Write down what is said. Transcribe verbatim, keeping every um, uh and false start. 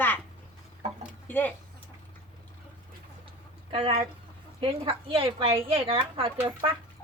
พี่เด้ กระไรเห็นเขาเอี้ยไปเอี้ยกำลังถอดเกือบปะ